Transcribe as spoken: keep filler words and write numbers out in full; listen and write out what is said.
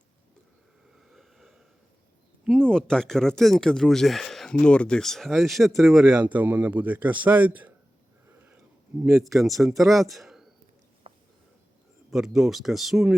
Ну, от так коротенько, друзі, Нордекс. А ще три варіанти у мене буде: Касайд, медь концентрат, бордовська суміш.